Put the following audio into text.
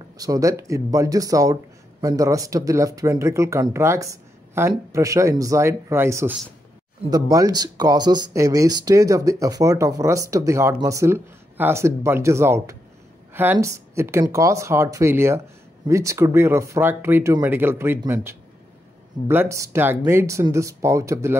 so that it bulges out when the rest of the left ventricle contracts and pressure inside rises. The bulge causes a wastage of the effort of rest of the heart muscle as it bulges out. Hence, it can cause heart failure, which could be refractory to medical treatment. Blood stagnates in this pouch of the left